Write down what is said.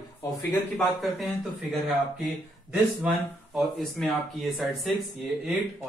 और फिगर की बात करते हैं तो फिगर है आपकी this one, और इसमें आपकी ये साइड 6, ये 8 और।